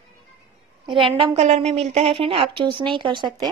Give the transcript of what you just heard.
Random colour में मिलता है फ्रेंड, आप चूज नहीं कर सकते।